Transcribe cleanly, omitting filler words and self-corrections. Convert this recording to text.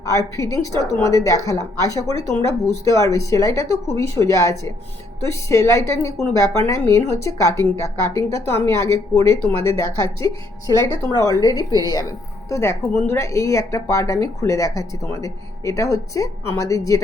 আর ফিটিংসটাও তোমাদের দেখালাম, আশা করি তোমরা বুঝতে পারবে। সেলাইটা তো খুবই সোজা আছে, তো সেলাইটা নিয়ে কোনো ব্যাপার নয়, মেন হচ্ছে কাটিংটা। কাটিংটা তো আমি আগে করে তোমাদের দেখাচ্ছি, সেলাইটা তোমরা অলরেডি পেরে যাবে। তো দেখো বন্ধুরা, এই একটা পার্ট আমি খুলে দেখাচ্ছি তোমাদের। এটা হচ্ছে আমাদের যেটা।